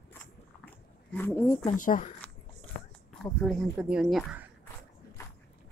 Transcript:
Ang init man siya. Hopefully, hantod yun niya.